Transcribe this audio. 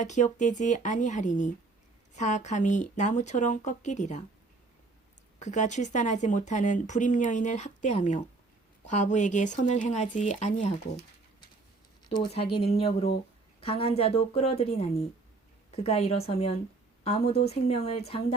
기억되지 아니하리니 사악함이 나무처럼 꺾이리라. 그가 출산하지 못하는 불임 여인을 학대하며 과부에게 선을 행하지 아니하고 또 자기 능력으로 강한 자도 끌어들이나니 그가 일어서면 아무도 생명을.